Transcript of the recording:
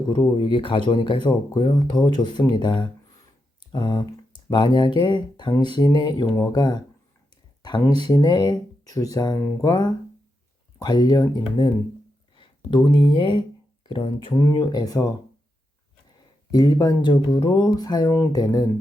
여기 가주어니까 해석 없고요. 더 좋습니다. 만약에 당신의 용어가 당신의 주장과 관련 있는 논의의 그런 종류에서 일반적으로 사용되는.